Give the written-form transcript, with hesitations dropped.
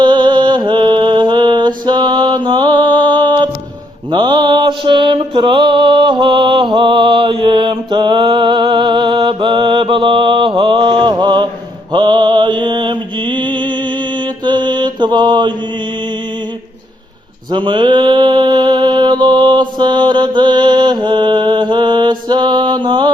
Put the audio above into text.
Змилосердися над нашим краєм, Тебе благаєм, діти Твої. Змилосердися.